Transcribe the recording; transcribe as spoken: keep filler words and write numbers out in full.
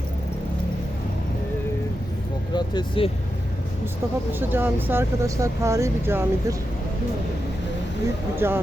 Ee, Sokrates'i Mustafa Paşa Camisi arkadaşlar tarihi bir camidir. Büyük bir cami.